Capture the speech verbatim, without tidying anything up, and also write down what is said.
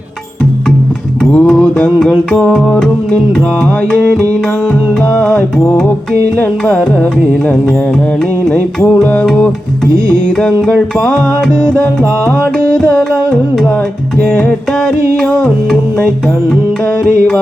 பூதங்கள் தோறும் நின்றாயனி நல்லாய் போக்கிலன் வரவிலன் என நினை புலவோ கீதங்கள் பாடுதல் ஆடுதல் அல்லாய் கேட்டறியோன் உன்னை கண்டறிவா.